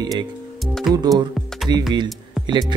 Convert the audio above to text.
एक 2 door 3 wheel electric.